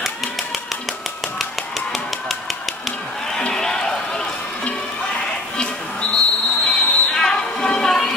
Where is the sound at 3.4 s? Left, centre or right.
Centre.